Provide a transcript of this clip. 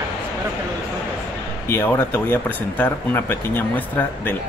Espero que lo disfrutes. Y ahora te voy a presentar una pequeña muestra del